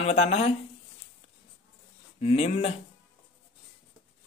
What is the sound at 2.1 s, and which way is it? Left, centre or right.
Speech, left.